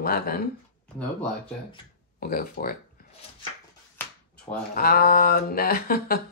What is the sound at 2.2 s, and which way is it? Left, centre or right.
Speech, left.